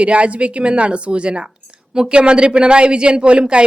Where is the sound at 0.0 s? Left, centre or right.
Right.